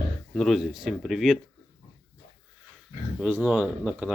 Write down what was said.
Друзі, всім привіт! Ви знову на каналі.